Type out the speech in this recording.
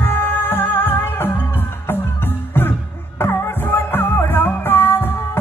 เธอชวนเข้าโรงหนัง